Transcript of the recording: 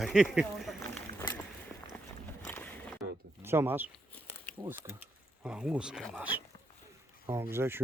Co masz? Łuska. O, łuskę masz. O, Grzesiu.